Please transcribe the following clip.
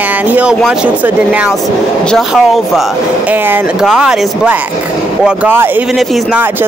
And he'll want you to denounce Jehovah, and God is black, or God, even if he's not just.